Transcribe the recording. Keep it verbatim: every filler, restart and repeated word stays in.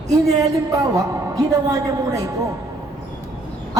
Inihalimbawa, ginawa niya muna ito.